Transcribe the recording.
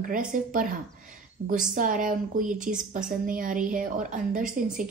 Aggressive, पर हाँ गुस्सा आ रहा है उनको, ये चीज़ पसंद नहीं आ रही है और अंदर से।